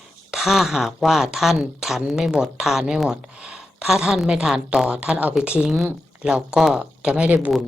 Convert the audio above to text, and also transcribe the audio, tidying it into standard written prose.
ถ้าหากว่าท่านฉันไม่หมดทานไม่หมด ถ้าท่านไม่ทานต่อท่านเอาไปทิ้ง เราก็จะไม่ได้บุญ